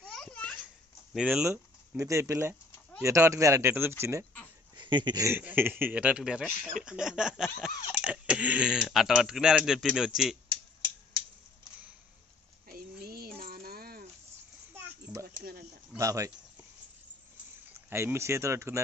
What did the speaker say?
నీ తెలు నీతో చెప్పింలే. ఎట్ట పట్టుకున్నారంటే ఎట్ట చూపించింది? ఎట్ట పట్టుకున్నారా? అట్ట పట్టుకున్నారని చెప్పింది వచ్చి. అమ్మి నానా ఇటు పట్టుకున్నారంట. బాబాయ్ అమ్మి చేతులు పట్టుకుందా.